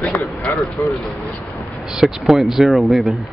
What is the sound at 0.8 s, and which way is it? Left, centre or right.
Speech, left.